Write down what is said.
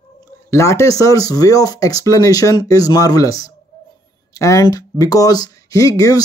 Latthe sir's way of explanation is marvelous, and because he gives